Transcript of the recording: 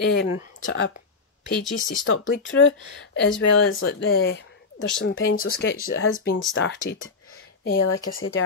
sort of pages to stop bleed through, as well as like there's some pencil sketches that has been started, like I said.